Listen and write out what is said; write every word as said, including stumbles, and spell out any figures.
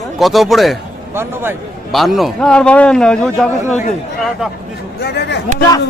কত উপরে? বান্ন। না আর বাড়াবেন না, ওই যা ওইটাই।